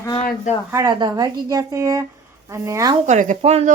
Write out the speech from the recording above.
હા, 10, 10:30 વાગી ગયા છે અને આ શું કરે છે? ફોન.